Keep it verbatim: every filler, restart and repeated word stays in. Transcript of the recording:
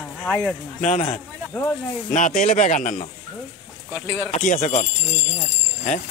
না না না, তেলে ব্যাগ আনান। কি আছে কন? হ্যাঁ।